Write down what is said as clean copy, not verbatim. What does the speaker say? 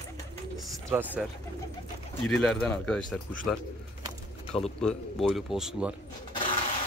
Strasser. İrilerden arkadaşlar kuşlar. Kalıplı, boylu postlular.